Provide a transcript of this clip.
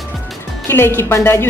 Kila ikipanda juu.